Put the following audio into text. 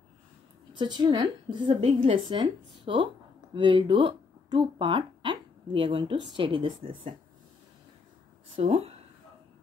So children, this is a big lesson, so we will do two part and we are going to study this lesson. So